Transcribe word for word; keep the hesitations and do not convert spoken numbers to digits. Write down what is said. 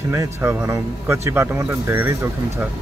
नै छ भनौँ, कच्ची बाटोमा त धेरै जोखिम छ।